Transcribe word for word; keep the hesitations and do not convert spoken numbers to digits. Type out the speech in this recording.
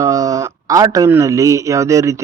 ಆ ಟೈಮ್ನಲ್ಲಿ ಯಾವುದೇ ರೀತಿ.